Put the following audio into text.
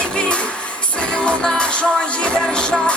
Силу нашої держави.